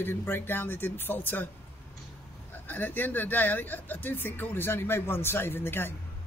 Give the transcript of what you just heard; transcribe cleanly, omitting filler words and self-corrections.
They didn't break down, they didn't falter. And at the end of the day, I do think Goldie's only made one save in the game.